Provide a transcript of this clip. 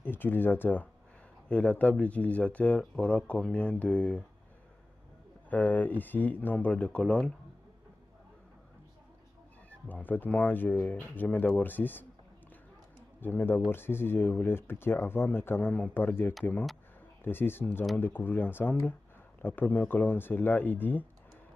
Utilisateur. Et la table utilisateur aura combien de ici, nombre de colonnes? Bon, en fait, moi, je mets d'abord 6. Je mets d'abord 6, je vous l'ai expliqué avant, mais quand même, on part directement. Les 6, nous allons découvrir ensemble. La première colonne, c'est l'ID.